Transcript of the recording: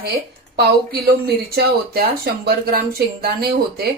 आहे. पाव किलो मिरच्या होत्या, 100 ग्राम शेंगदाणे होते.